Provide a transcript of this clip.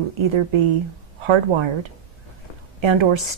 Either be hardwired and or